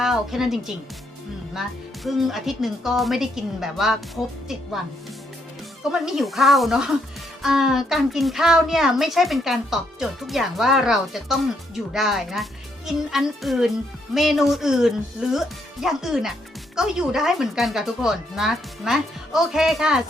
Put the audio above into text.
าวแค่นั้นจริงๆนะเพิ่งอาทิตย์หนึ่งก็ไม่ได้กินแบบว่าครบ 7 วัน ก็มันไม่หิวข้าวเนาะการกินข้าวเนี่ยไม่ใช่เป็นการตอบโจทย์ทุกอย่างว่าเราจะต้องอยู่ได้นะ กินอันอื่น เมนูอื่นหรืออย่างอื่นอ่ะก็อยู่ได้เหมือนกันกับทุกคนนะนะโอเคค่ะ